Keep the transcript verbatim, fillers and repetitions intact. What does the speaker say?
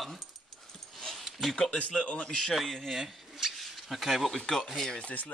You've got this little, let me show you here. Okay, what we've got here is this little